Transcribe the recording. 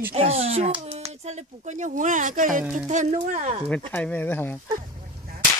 Txhaj le pum koj nyob huv, koj thawj hnub. Kuv thaij mej xwb.